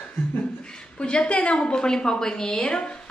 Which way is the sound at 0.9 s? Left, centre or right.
Left.